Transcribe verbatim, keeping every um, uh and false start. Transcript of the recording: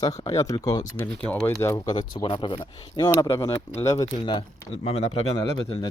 A ja tylko z miernikiem obejdę, aby pokazać, co było naprawione. I mam naprawione lewe tylne, mamy naprawione lewe tylne.